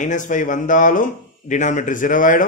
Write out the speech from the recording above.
-5 வந்தாலும் டினாமினேட்டர் 0 ஆகிடும்.